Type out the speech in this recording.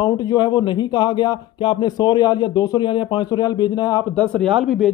Amount जो है वो नहीं कहा गया कि आपने 100 रियाल या 200 रियाल या 500 रियाल भेजना है, आप 10 रियाल भी भेज।